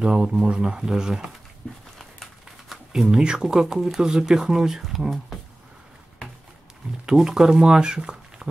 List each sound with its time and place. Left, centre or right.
0.0 s speech: centre
1.6 s a sound: centre
2.9 s speech: centre
7.1 s speech: centre